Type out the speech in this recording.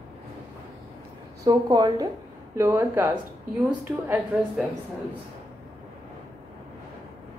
So-called lower caste used to address themselves.